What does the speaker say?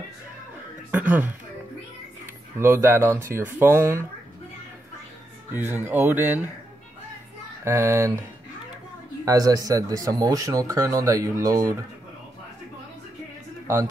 Load that onto your phone using Odin, and as I said, this emotional kernel that you load onto.